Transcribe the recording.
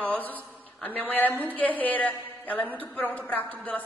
A minha mãe, ela é muito guerreira, ela é muito pronta pra tudo, ela